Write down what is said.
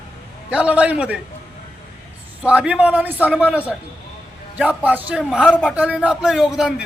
त्या लढाईमध्ये स्वाभिमान आणि सन्मानासाठी ज्या 500 महार बटालियननं आपलं योगदान दिलं.